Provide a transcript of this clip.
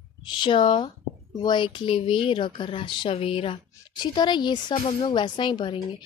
श व एक वे र कर सवेरा। इसी तरह ये सब हम लोग वैसा ही पढ़ेंगे।